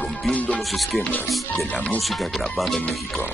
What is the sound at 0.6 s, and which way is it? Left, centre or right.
Music, centre.